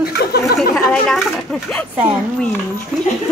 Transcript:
อะไรนะ แสนหวี